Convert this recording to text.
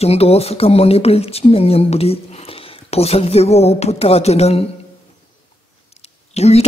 정도 석가모니불 진명염불이 보살이 되고 붓다가 되는 유일한.